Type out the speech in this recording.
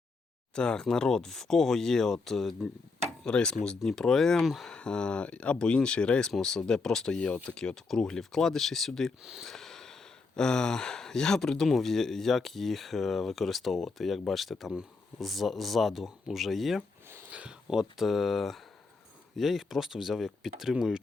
Так, народ, в кого є от рейсмус Дніпро М або інший рейсмус, де просто є от такі от круглі вкладиші сюди. Я придумав, як їх використовувати. Як бачите, там ззаду вже є. От я їх просто взяв як підтримуючу.